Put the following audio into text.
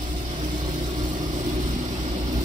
(no speech)